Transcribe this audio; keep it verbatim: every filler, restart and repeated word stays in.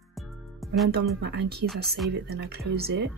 When I'm done with my Ankies, I save it, then I close it.